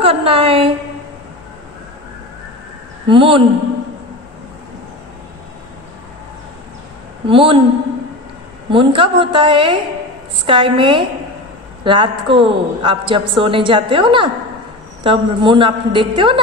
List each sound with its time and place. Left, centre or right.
0.0 s a sound: right
3.1 s a woman's voice: centre
7.2 s a woman's voice: centre
8.6 s a woman's voice: centre